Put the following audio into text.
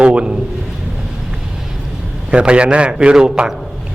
น พญานาควิรูปักษ์